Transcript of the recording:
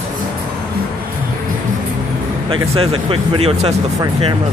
Like I said, it's a quick video test of the front camera.